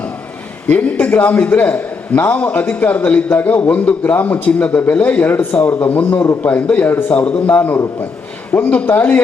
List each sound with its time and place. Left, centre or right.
0.7 s a man's voice: left